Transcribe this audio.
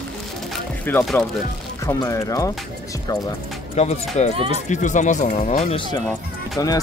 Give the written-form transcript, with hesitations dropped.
Chwila prawdy. Kamera. Ciekawe. Ciekawe, czy to jest. To bez kitu z Amazona, no nie ściema. To nie jest.